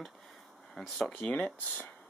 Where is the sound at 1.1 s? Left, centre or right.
Left.